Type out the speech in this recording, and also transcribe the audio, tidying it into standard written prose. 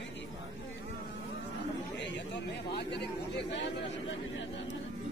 ये तो मैं बात करे।